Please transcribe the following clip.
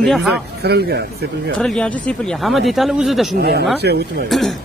Qirilgan, sepilgan. Qirilgancha sepilgan. Hamma detali o'zida shunday ham, ha? Ichi o'tmagan.